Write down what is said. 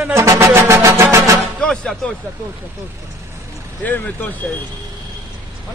Tosha, tosha, tosha, tosha. Hiyo imetosha hiyo.